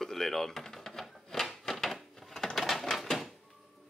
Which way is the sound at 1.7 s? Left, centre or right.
Centre.